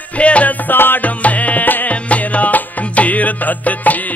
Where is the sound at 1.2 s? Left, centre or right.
Left.